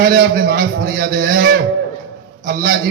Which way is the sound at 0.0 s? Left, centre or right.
Right.